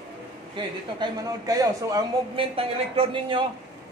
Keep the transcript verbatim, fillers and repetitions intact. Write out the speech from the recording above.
Okay, dito kayo manood kayo. So, ang movement ng electrode ninyo,